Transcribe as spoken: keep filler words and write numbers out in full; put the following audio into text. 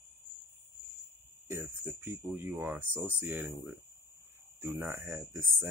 If the people you are associating with do not have the same